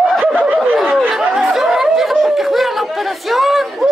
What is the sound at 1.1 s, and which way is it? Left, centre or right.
Chatter, centre.